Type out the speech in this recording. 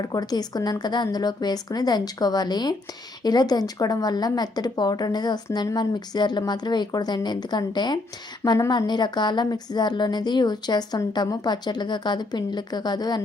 కూడా తీసుకున్నాను కదా, అందులోకి వేసుకుని దంచుకోవాలి. ఇలా దంచుకోవడం వల్ల మెత్తటి పౌడర్ అనేది వస్తుందండి. మనం మిక్సీ జార్లో మాత్రం వేయకూడదండి, ఎందుకంటే మనం అన్ని రకాల మిక్సీ జార్లు అనేది యూజ్ చేస్తుంటాము. పచ్చళ్ళుగా కాదు, పిండిలుగా కాదు.